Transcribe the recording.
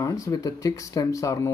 Plants with thick stems are known.